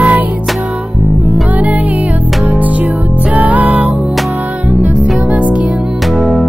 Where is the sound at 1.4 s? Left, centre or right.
Right.